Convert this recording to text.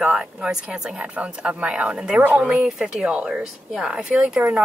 Got noise canceling headphones of my own, and they were only $50. Yeah, I feel like they're not.